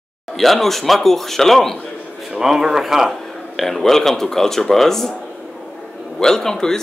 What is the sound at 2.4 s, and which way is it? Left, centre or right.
Speech, centre.